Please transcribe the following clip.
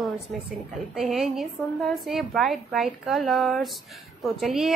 इसमें से निकलते हैं ये सुंदर से bright bright colours. तो चलिए।